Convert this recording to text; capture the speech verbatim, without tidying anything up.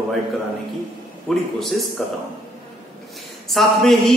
Provide कराने की पूरी कोशिश कर रहा हूं। साथ में ही।